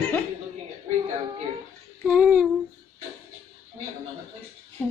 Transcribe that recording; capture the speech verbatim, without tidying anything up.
Looking at Rico here. Can we have a moment, please?